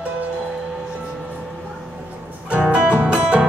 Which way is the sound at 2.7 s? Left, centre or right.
Right.